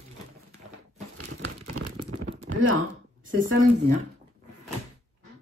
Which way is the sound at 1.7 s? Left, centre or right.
Right.